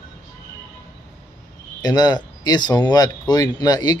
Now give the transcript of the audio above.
એના એ સંવાદ કોઈના એક.